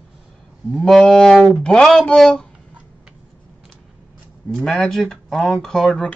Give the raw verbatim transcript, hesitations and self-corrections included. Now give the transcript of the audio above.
Mo Bamba. Magic on card rookie.